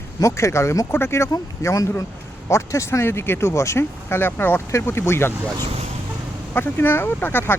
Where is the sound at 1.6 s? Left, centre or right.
Left.